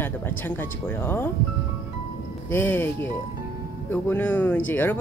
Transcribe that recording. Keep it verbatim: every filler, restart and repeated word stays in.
마찬가지고요. 네, 이게 요거는 이제 여러분.